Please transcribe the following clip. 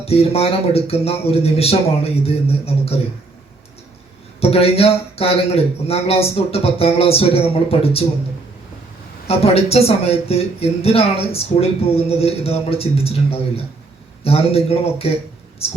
തീരുമാനമെടുക്കുന്ന ഒരു നിമിഷമാണ് ഇത് എന്ന് നമുക്കറിയാം. ഇപ്പോൾ കഴിഞ്ഞ കാലങ്ങളിൽ ഒന്നാം ക്ലാസ് തൊട്ട് 10-ാം ക്ലാസ് വരെ നമ്മൾ പഠിച്ചു വന്നു. ആ പഠിച്ച സമയത്ത് എന്തിനാണ് സ്കൂളിൽ പോകുന്നത് എന്ന് നമ്മൾ ചിന്തിച്ചിട്ടുണ്ടാവില്ല. ഞാനും നിങ്ങളുമൊക്കെ.